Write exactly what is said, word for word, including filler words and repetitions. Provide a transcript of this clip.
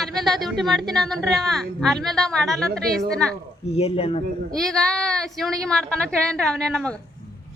ಆಲ್ಮೇಲ್ದಾಗ duty ಮಾಡ್ತೀನಿ ಅಂದನ್ರಿ ಅವ. ಆಲ್ಮೇಲ್ದಾಗ ಮಾಡಲ್ಲತ್ರಿ ಇಷ್ಟ್ ದಿನ. ಈಗ ಎಲ್ಲಿ ಅನ್ನತ್ತ? ಈಗ ಶಿವಣಿಗೆ ಮಾಡ್ತಾನ ಅಂತ ಹೇಳೇನ್ರಿ ಅವನೇ ನಮಗ.